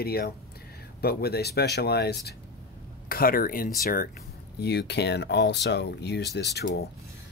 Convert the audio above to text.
Video, but with a specialized cutter insert, you can also use this tool.